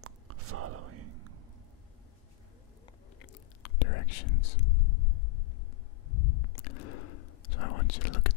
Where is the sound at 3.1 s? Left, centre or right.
Left.